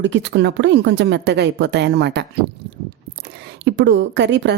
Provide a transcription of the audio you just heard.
ఉడికించుకున్నప్పుడు ఇంకొంచెం మెత్తగా అయిపోతాయి అన్నమాట. ఇప్పుడు కర్రీ.